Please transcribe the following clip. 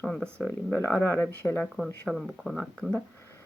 Onu da söyleyeyim. Böyle ara ara bir şeyler konuşalım bu konu hakkında.